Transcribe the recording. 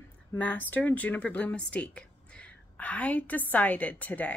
Master Juniper Blue Mystique. I decided today.